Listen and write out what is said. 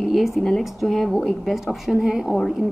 लिए सिनालेक्स जो है वो एक बेस्ट ऑप्शन है और इन।